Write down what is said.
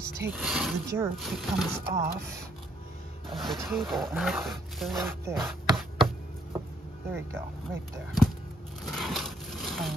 Just take the dirt that comes off of the table and look, they're right there. There you go, right there.